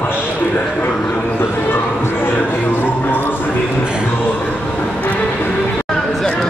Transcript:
Aşk ile ömrümde Yüce Yılmaz.